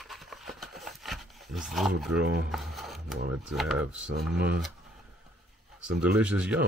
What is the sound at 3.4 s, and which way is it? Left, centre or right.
Speech, centre.